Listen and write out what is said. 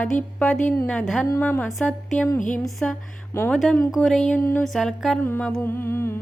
സാധിപ്പതിന്നധർമ്മമസത്യം ഹിംസ മോദം കുറയുന്നു സൽക്കർമ്മവും.